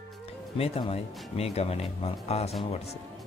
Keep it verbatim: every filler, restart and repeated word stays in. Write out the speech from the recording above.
මේ තමයි මේ ගමනේ මං ආසම කොටස.